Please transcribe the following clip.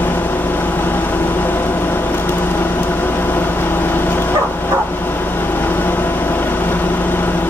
(no speech)